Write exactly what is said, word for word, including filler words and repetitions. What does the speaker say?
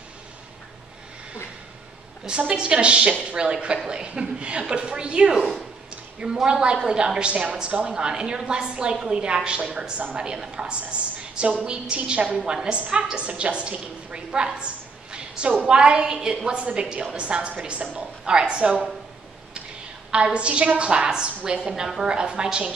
Something's gonna shift really quickly. But for you, you're more likely to understand what's going on, and you're less likely to actually hurt somebody in the process. So we teach everyone this practice of just taking three breaths. So why, what's the big deal? This sounds pretty simple. All right, so I was teaching a class with a number of my change